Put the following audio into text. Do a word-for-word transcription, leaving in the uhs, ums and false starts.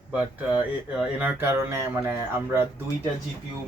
But এনার কারণে মানে আমরা দুইটা জিপিইউ।